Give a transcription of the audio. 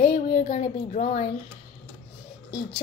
Today we are going to be drawing each